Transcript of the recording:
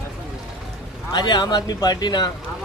આજે આમ આદમી પાર્ટીના